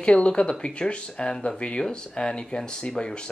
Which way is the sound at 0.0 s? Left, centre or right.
Centre.